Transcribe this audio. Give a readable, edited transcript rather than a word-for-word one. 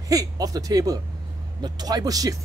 Head of the table, the Tribal Chief.